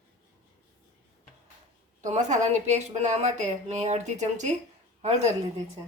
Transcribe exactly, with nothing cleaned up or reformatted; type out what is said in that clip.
તો મસાલાની પેસ્ટ બનાવવા માટે મેં અડધી ચમચી હળદર લીધી છે.